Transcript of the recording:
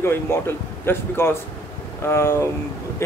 Become immortal just because.